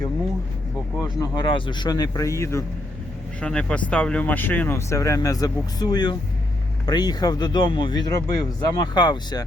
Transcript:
Чому? Бо кожного разу, що не приїду, що не поставлю машину, все время забуксую. Приїхав додому, відробив, замахався.